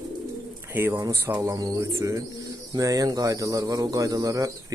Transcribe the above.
Heyvanın sağlamlığı üçün müəyyən qaydalar var. O qaydalara.